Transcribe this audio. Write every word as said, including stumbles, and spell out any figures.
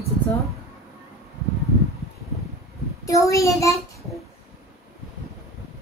To talk? Do that.